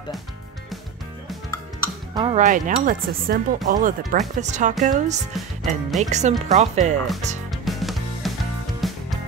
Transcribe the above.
All right, now let's assemble all of the breakfast tacos and make some profit.